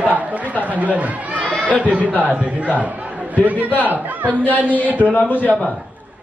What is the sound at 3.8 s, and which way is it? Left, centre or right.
Speech, right.